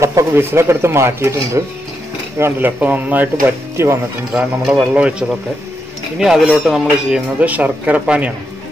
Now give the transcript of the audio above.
അടപ്പൊക്കെ വിസിലൊക്കെ എടുത്ത് മാറ്റിയിട്ടുണ്ട്. ഇത് കണ്ടില്ലേ, അപ്പോൾ നന്നായിട്ട് വറ്റി വന്നിട്ടുണ്ട് നമ്മൾ വെള്ളം ഒഴിച്ചതൊക്കെ. ഇനി അതിലോട്ട് നമ്മൾ ചെയ്യുന്നത് ശർക്കരപ്പാനിയാണ്.